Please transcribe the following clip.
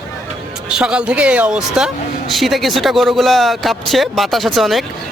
সকাল থেকে এই অবস্থা, শীতে কিছুটা গরুগুলা কাঁপছে, বাতাস আছে অনেক।